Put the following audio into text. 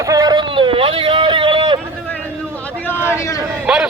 വരുന്നു അധികാരികളെ. മനസ്സ്.